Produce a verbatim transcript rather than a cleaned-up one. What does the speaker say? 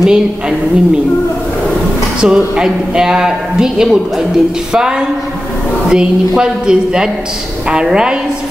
Men and women. So uh, being able to identify the inequalities that arise.